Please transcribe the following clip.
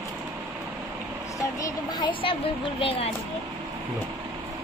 सर्दी तो भाई साहब बुलबुल बेगानी है। लो।